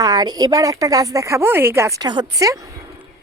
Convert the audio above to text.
আর এবার একটা গাছ দেখাবো, এই গাছটা হচ্ছে